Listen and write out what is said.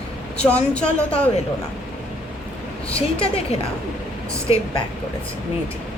চঞ্চলতাও এলো না। সেইটা দেখে না স্টেপ ব্যাক করেছে মেয়েটি।